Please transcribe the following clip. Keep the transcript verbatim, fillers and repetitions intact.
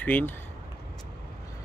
Between.